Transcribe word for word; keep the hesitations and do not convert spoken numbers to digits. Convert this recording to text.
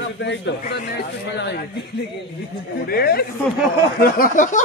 এই তো।